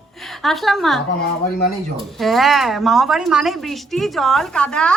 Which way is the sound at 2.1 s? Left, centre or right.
Centre.